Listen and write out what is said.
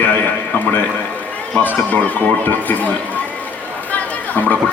നമ്മുടെ basketball court ഇന്ന് നമ്മുടെ.